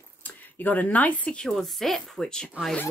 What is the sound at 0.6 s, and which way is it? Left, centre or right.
Speech, left.